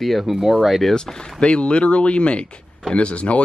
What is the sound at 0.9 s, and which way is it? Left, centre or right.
Speech, centre.